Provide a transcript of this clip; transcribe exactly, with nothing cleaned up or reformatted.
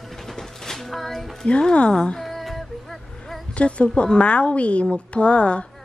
Yeah. Just a Maui mo pa.